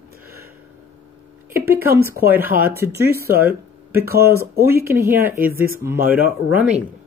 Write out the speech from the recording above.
It becomes quite hard to do so because all you can hear is this motor running.